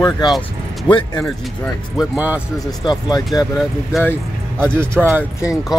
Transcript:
Workouts with energy drinks, with Monsters and stuff like that. But at the day, I just tried King.